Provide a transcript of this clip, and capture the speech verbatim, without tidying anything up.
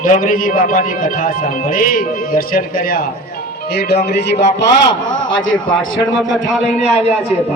ડોંગરેજી બાપાની કથા સાંભળી, દર્શન કર્યા. એ ડોંગરેજી બાપા આજે ભાષણમાં કથા લઈને આવ્યા છે.